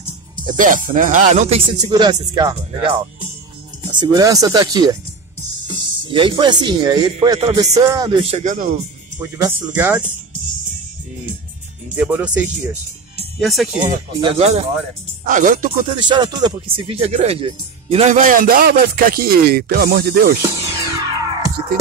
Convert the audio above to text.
É Beth, né? Ah, não tem cinto de segurança esse carro. Legal. A segurança tá aqui. E aí foi assim, aí ele foi atravessando e chegando por diversos lugares. E demorou 6 dias. E essa aqui? Porra, e agora? Ah, agora eu tô contando a história toda, porque esse vídeo é grande. E nós vai andar ou vai ficar aqui, pelo amor de Deus? Aqui tem.